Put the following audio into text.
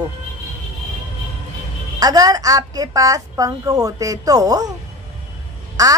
अगर आपके पास पंख होते तो आप.